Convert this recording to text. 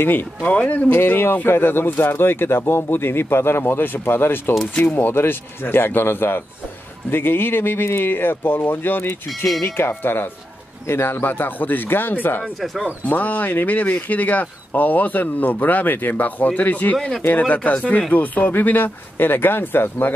اینی هم که از امو زردایی که در بام بود، اینی پدر مادرش، پدرش طاووسی و مادرش یک دانه زرد. دیگه اینه می‌بینی پالوان جان، این چوچه اینی کفتر است. این البته خودش گنگس است. ما اینه می‌بینه بیخی دیگه آغاز نبره میتیم، به خاطر چی؟ این در تصویر دوستا ببینه، این گنگس است.